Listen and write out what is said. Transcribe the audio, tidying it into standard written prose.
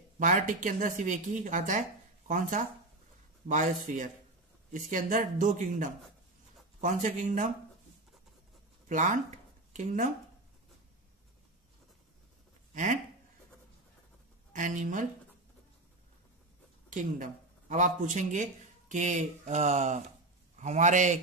Biotic के अंदर सिर्फ एक ही आता है, कौन सा? बायोस्फीयर। इसके अंदर दो किंगडम, कौन से kingdom? Plant kingdom and animal kingdom. अब आप पूछेंगे कि हमारे